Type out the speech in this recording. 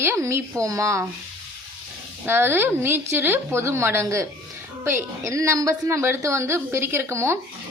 மீப்போமா, அதாவது மீச்சிறு பொது மடங்கு. இப்போ எந்த நம்பர்ஸ் நம்ம எடுத்து வந்து பெருக்கிருக்கோமோ.